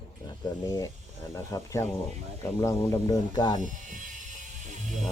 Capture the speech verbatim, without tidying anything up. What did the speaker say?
อ่าตอนนี้นะครับช่างกำลังดำเนินการ